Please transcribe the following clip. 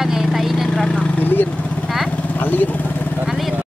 Nghe tay lên răng. Alien. Hả? Alien. Alien.